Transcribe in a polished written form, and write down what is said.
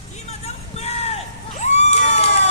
Дима, давай!